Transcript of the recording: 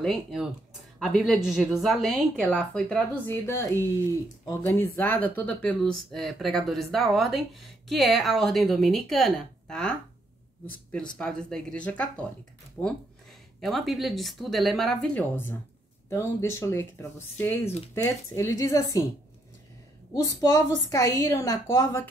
A Bíblia de Jerusalém, que ela foi traduzida e organizada toda pelos pregadores da ordem, que é a Ordem Dominicana, tá? Pelos padres da Igreja Católica, tá bom? É uma Bíblia de estudo, ela é maravilhosa. Então, deixa eu ler aqui para vocês o texto. Ele diz assim: os povos caíram na cova.